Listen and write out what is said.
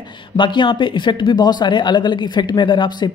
बाकी यहाँ पे इफेक्ट भी बहुत सारे अलग अलग इफेक्ट में अगर आप सेव